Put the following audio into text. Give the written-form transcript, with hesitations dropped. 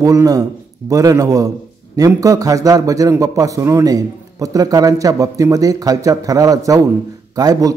बोलणं बरं नव्हं. नेमकं खासदार बजरंग बाप्पा सोनवणे पत्रकारांच्या बाबतीमध्ये खालच्या थराला जाऊन काय बोलतात?